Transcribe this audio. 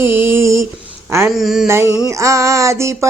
அன்னை ஆதி.